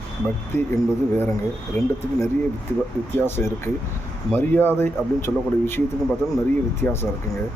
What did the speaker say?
பக்தி என்பது வேறங்க. ரெண்டுத்துக்கும் நிறைய வித்தியாசம் இருக்குது. மரியாதை அப்படின்னு சொல்லக்கூடிய விஷயத்துக்கும் பார்த்தோம்னா நிறைய வித்தியாசம் இருக்குங்க.